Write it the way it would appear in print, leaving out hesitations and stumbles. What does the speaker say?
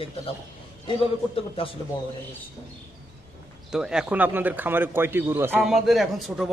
একটা খাবো। এইভাবে করতে করতে আসলে বড় হয়ে গেছে। তো এখন আপনাদের খামারে কয়টি গরু আছে? আমাদের এখন ছোট।